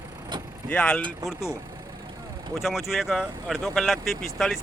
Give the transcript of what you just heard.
જે હાલ પૂરતું ઓછામાં ઓછું એક અડધો કલાકથી 45.